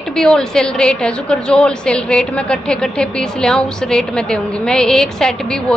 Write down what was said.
भी wholesale rate है, जो होलसेल रेट में कट्ठे कट्ठे पीस ले आऊँ उस रेट में दूंगी मैं। एक सेट भी वो।